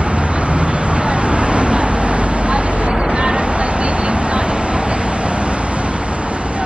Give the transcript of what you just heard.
Obviously, it matters, like maybe it's not in focus.